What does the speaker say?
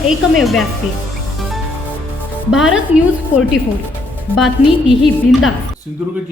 एकमेव व्यासपीठ, भारत न्यूज 44, बातमी तीही बिंदास. सिंधुदुर्ग.